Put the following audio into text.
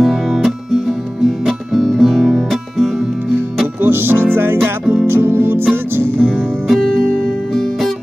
不过实在压不住自己。